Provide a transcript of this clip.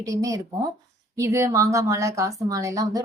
இருக்கும். இது மாங்காய் மாலை, காசு மாலை எல்லாம் வந்து.